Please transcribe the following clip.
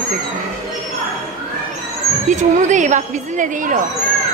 Hiç umru değil bak, bizimle değil o.